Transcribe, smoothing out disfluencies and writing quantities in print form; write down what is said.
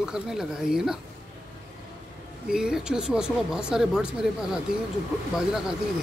करने लगा है ये ना। ये एक्चुअली सुबह सुबह बहुत सारे बर्ड्स मेरे पास आती हैं जो बाजरा खाती हैं।